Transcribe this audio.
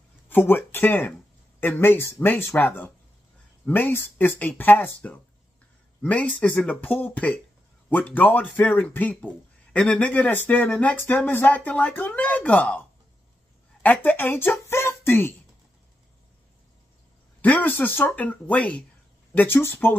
For what Kim and Mase rather. Mase is a pastor. Mase is in the pulpit with God-fearing people. And the nigga that's standing next to him is acting like a nigga at the age of 50. There is a certain way that you're supposed